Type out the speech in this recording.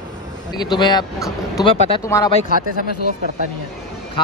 कि तुम्हें पता है तुम्हारा भाई खाते समय शो ऑफ करता नहीं है।